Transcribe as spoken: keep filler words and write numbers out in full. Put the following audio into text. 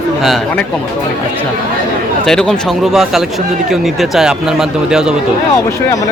হ্যাঁ। অনেক কম আছে, অনেক। আচ্ছা আচ্ছা, এরকম সংগ্রহ বা কালেকশন যদি কেউ নিতে চায়, আপনার মাধ্যমে দেওয়া যাবে তো? হ্যাঁ, অবশ্যই। আমরা।